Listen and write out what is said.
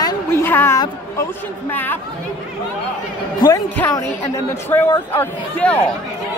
We have OceansMap, Glynn County, and then the trailers are still.